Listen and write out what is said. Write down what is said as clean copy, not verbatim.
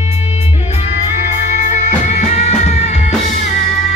(no speech)